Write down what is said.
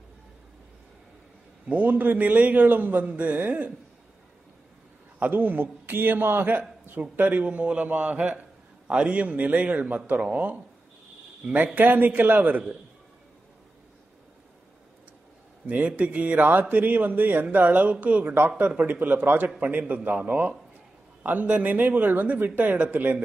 மூன்று நிலைகளும் வந்து அதுவும் முக்கியமாக சுட்டறிவு மூலமாக அறியும் நிலைகள் மாத்திரம் மெக்கானிக்கலா வருது. நேற்றுக்கு ராத்திரி வந்து எந்த அளவுக்கு டாக்டர் படிப்புல ப்ராஜெக்ட் பண்ணிட்டு இருந்தானோ அந்த நினைவுகள் வந்து விட்ட இடத்துல.